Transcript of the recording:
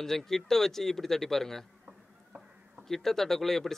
கொஞ்சம் கிட்ட வச்சு இப்படி தட்டி பாருங்க. கிட்ட தட்டக்குள்ளே எப்படி.